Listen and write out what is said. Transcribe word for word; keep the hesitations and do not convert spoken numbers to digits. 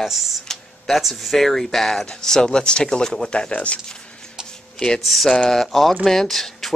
S. That's very bad. So let's take a look at what that does. It's uh, augment.